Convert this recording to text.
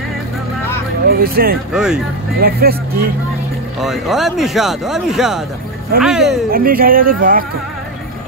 Ô Vicente. Oi. Ela é fresquinha. Olha, olha a mijada, olha a mijada. A mijada é de vaca.